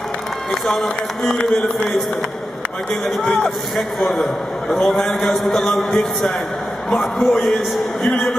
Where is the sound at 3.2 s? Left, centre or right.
Centre.